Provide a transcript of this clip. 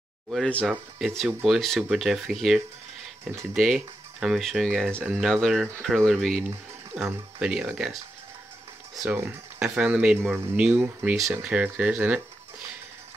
What is up? It's your boy Super Jeffy here, and today I'm going to show you guys another Perler Bead video, I guess. So, I finally made more new recent characters in it.